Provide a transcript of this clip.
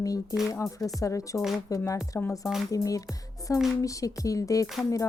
Afra Saraçoğlu ve Mert Ramazan Demir samimi şekilde kamera.